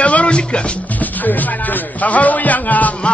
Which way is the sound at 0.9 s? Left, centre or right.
Left.